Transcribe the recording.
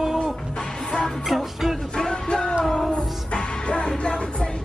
Just with the close.